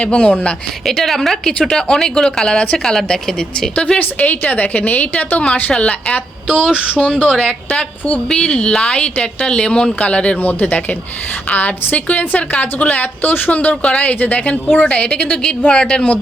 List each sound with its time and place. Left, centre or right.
0.0 s a woman's voice: left
0.9 s a woman's voice: centre
4.2 s a woman's voice: left
7.3 s a woman's voice: centre
7.7 s a woman's voice: left
10.3 s a woman's voice: left